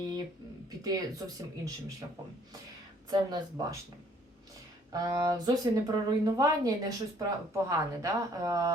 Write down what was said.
І піти зовсім іншим шляхом. Це в нас башня. Зовсім не про руйнування і не щось погане. Да?